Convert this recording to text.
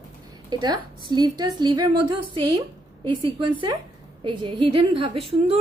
এটা স্লিভটা, স্লিভের মধ্যেও সেম এই সিকোয়েন্সের এই যে হিডেন ভাবে সুন্দর।